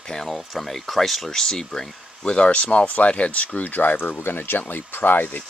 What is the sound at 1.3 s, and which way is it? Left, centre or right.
Speech, centre.